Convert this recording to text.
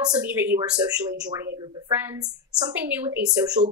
Also be that you are socially joining a group of friends, something new with a social